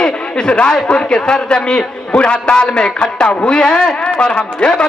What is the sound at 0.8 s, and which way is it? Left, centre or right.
A man's voice, left.